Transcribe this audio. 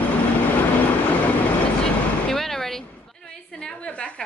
He went already. Anyway, so now we're back at